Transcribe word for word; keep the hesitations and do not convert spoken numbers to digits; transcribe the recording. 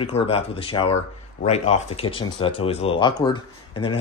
Three-quarter bath with a shower right off the kitchen, so that's always a little awkward. And then it